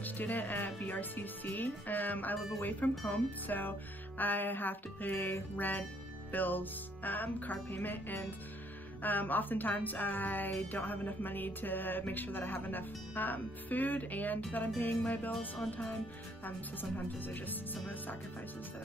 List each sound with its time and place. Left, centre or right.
0.0 s speech: left
16.4 s speech: left